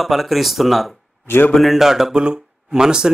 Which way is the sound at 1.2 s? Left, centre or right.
Left.